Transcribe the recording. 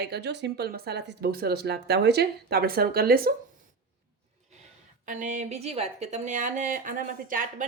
કરજો. સિમ્પલ મસાલાથી જ બહુ સરસ લાગતા હોય છે. તો આપણે સર્વ કરી લેશું. અને બીજી વાત કે તમને આનામાંથી ચાટ.